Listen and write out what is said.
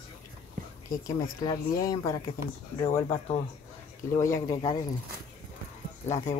Que hay que mezclar bien para que se revuelva todo. Aquí le voy a agregar la cebolla.